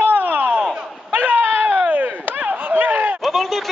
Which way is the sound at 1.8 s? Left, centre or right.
Right.